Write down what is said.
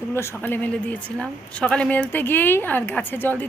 এগুলো সকালে মেলে দিয়েছিলাম। সকালে মেলতে গিয়েই আর গাছে জল দিতে।